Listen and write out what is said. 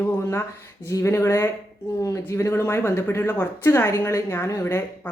പോകുന്ന ജീവനുകളുമായി ബന്ധപ്പെട്ടുള്ള കുറച്ച് കാര്യങ്ങൾ ഞാനും ഇവിടെ.